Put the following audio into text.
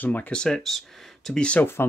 And my cassettes to be self-funded.